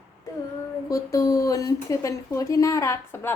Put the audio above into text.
ตูน ครูตูนคือเป็นครูที่น่ารักสำหรับ